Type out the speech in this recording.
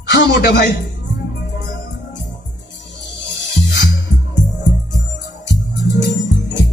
हाँ मोटा भाई।